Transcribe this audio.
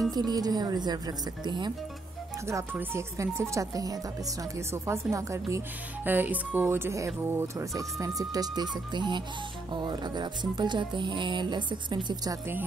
के लिए जो है वो रिज़र्व रख सकते हैं। अगर आप थोड़े से एक्सपेंसिव चाहते हैं तो आप इस तरह के सोफ़ाज़ बनाकर भी इसको जो है वो थोड़ा सा एक्सपेंसिव टच दे सकते हैं। और अगर आप सिंपल चाहते हैं, लेस एक्सपेंसिव चाहते हैं।